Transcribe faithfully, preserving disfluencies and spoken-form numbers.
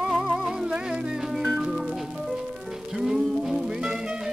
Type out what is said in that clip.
Oh, lady, be good to me.